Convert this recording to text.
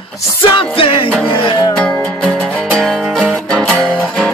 Something.